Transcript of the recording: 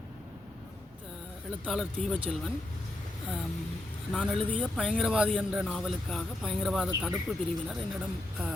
எழுத்தாளர் தீபச்செல்வன். நான் எழுதிய பயங்கரவாதி என்ற நாவலுக்காக பயங்கரவாத தடுப்பு பிரிவினர் என்னிடம்